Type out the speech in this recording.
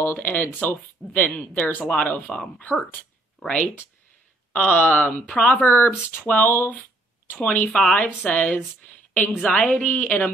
And so then there's a lot of hurt, right? Proverbs 12:25 says, anxiety and a